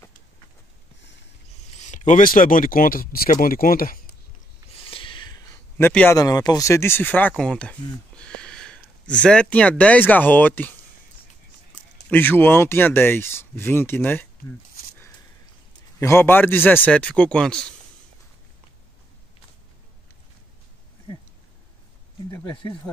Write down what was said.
Vou ver se tu é bom de conta. Diz que é bom de conta. Não é piada não, é pra você decifrar a conta. Zé tinha 10 garrotes e João tinha 10. 20, né? E roubaram 17, ficou quantos? Ainda preciso.